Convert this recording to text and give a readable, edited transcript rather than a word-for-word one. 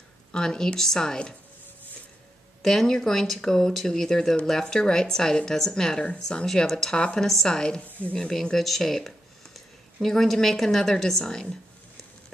on each side. Then you're going to go to either the left or right side, it doesn't matter. As long as you have a top and a side, you're going to be in good shape. And you're going to make another design.